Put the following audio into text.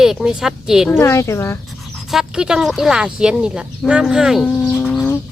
ขไม่ชัดเจนเลย ง่ายแต่ว่า ชัดคือจังอีหลาเขียนนี่แหละงามให้ อืม